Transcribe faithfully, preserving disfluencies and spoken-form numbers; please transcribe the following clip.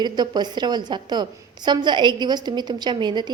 विरुद्ध पसरवलं जातं. समजा एक दिवस तुम्ही तुमच्या मेहनती.